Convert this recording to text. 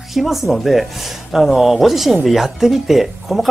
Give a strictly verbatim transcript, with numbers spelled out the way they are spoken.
きますので、あのご自身でやってみて細か